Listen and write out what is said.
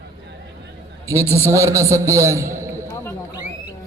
हीच सुवर्ण संधी आहे.